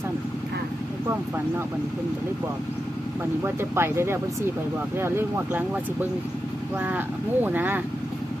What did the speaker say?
ซั่น ค่ะ ในความฝันเนาะบัดนี้เพิ่นก็เลยบอก บัดนี้ว่าจะไปได้แล้วเพิ่นซี้ไปบอกแล้วเลยงวกหลังว่าสิเบิ่งว่างูนะ